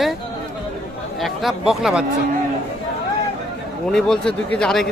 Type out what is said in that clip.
একটা বকনা বাচ্চা। উনি বলছে 2 কেজি 2.5।